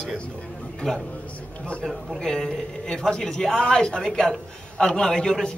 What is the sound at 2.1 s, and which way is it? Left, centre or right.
Speech, centre.